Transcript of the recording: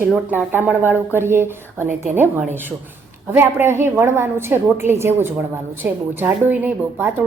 લોટના અટામણવાળું કરીએ અને તેને વણીશું. હવે આપણે અહીં વણવાનું છે, રોટલી જેવું જ વણવાનું છે, બહુ જાડું નહીં, બહુ પાતળું.